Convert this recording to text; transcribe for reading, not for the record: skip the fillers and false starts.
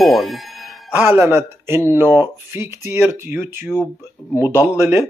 أعلنت انه في كتير يوتيوب مضلله.